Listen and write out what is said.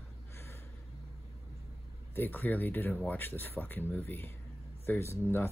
They clearly didn't watch this fucking movie. There's nothing.